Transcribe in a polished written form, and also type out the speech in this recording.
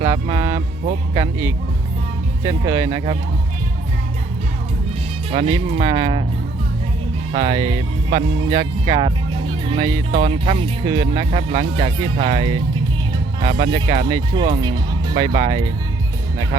กลับมาพบกันอีก เช่นเคยนะครับ วันนี้มา ถ่ายบรรยากาศในตอนค่ำคืนนะครับ หลังจากที่ถ่าย บรรยากาศในช่วง บ่ายๆ นะครับ